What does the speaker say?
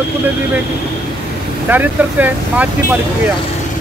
ക്കുന്നതിന് വേണ്ടി ചരിത്രത്തെ മാറ്റിമറിക്കുകയാണ്.